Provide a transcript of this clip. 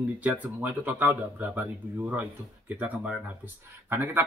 Dicat semua itu total udah berapa ribu euro itu kita kemarin habis. Karena kita